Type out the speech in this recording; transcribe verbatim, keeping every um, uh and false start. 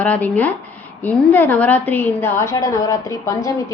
வராதீங்க. இந்த நவராத்திரி, இந்த ஆஷாட நவராத்திரி பஞ்சமி.